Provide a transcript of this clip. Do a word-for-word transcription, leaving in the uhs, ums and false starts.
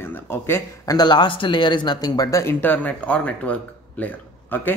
Them. Okay, and the last layer is nothing but the internet or network layer. Okay.